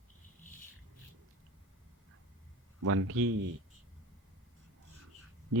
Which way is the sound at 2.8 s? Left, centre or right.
Right.